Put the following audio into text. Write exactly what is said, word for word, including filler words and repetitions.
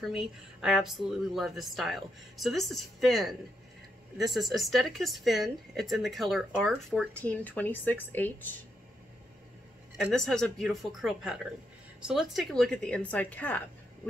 For me, I absolutely love this style. So this is Finn. This is Aestheticus Finn. It's in the color R fourteen twenty-six H. And this has a beautiful curl pattern. So let's take a look at the inside cap.